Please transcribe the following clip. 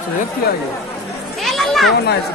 कौन है?